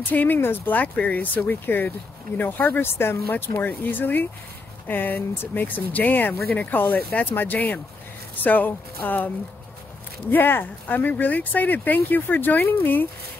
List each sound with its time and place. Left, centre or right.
0.1 s speech: left
10.3 s speech: left